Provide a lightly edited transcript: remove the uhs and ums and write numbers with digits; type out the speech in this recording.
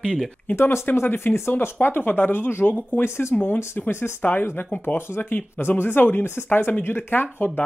Pilha. Então nós temos a definição das 4 rodadas do jogo com esses montes, com esses tiles, né, compostos aqui. Nós vamos exaurindo esses tiles à medida que a rodada